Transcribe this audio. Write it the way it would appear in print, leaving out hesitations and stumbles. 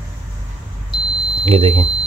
ये देखें।